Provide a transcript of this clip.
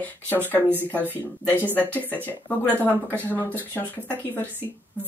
Książka, musical, film. Dajcie znać, czy chcecie. W ogóle to Wam pokażę, że mam też książkę w takiej wersji.